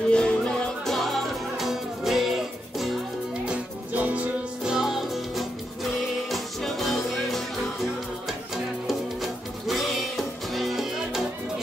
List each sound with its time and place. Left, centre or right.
0.1 s music: centre
3.4 s music: centre
4.6 s music: centre